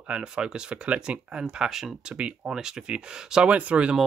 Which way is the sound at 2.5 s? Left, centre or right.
Centre.